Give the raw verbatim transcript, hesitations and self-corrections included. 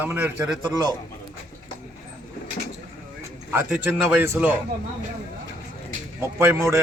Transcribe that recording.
పలమనేరు చరిత్రలో అతి చిన్న వయసులో ముప్పై మూడు.